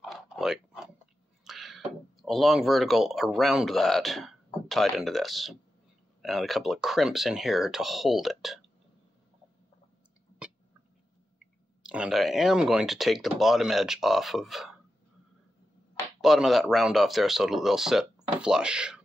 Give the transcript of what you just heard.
Like a long vertical around that tied into this. And a couple of crimps in here to hold it. And I am going to take the bottom edge off of bottom of that round off there so they'll sit flush.